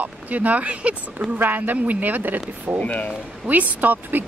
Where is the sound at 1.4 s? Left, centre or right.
Right.